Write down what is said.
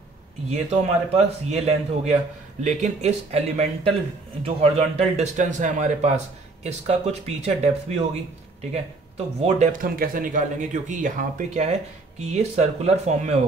ये तो हमारे पास ये लेंथ हो गया, लेकिन इस एलिमेंटल जो हॉरिजॉन्टल डिस्टेंस है हमारे पास, इसका कुछ पीछे डेप्थ भी होगी, ठीक है। तो वो डेप्थ हम कैसे निकालेंगे, क्योंकि यहाँ पे क्या है कि ये सर्कुलर फॉर्म में होगा।